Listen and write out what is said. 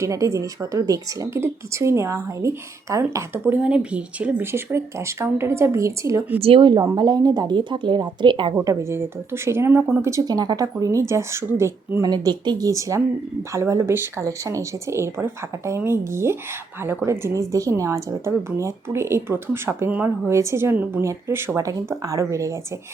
খুঁটিনাটি জিনিসপত্র দেখছিলাম, কিন্তু কিছুই নেওয়া হয়নি, কারণ এত পরিমাণে ভিড় ছিল। বিশেষ করে ক্যাশ কাউন্টারে যা ভিড় ছিল যে ওই লম্বা লাইনে দাঁড়িয়ে থাকলে রাত্রে 11টা বেজে যেত। তো সেই জন্য আমরা কোনো কিছু কেনাকাটা করিনি, জাস্ট শুধু দেখতে গিয়েছিলাম। ভালো ভালো বেশ কালেকশান এসেছে। এরপরে ফাঁকা টাইমে গিয়ে ভালো করে জিনিস দেখে নেওয়া যাবে। তবে বুনিয়াদপুরে এই প্রথম শপিং মল হয়েছে জন্য বুনিয়াদপুরের শোভাটা কিন্তু আরও বেড়ে গেছে।